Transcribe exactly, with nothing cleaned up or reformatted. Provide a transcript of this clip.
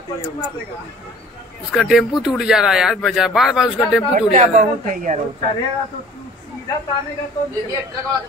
उसका टेम्पू टूट जा रहा है यार, बचा बार बार उसका टेम्पू टूट जा रहा है। बहुत है यार। चढ़ेगा तो सीधा तानेगा तो। देखिए ट्रक वाला।